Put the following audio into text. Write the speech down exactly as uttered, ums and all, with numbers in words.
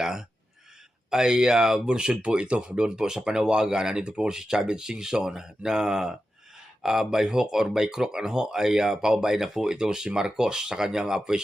Ay uh, bunsod po ito doon po sa panawagan. Nandito po si Chavit Singson na uh, by hook or by crook ano ho, ay uh, pababay na po ito si Marcos sa kanyang uh,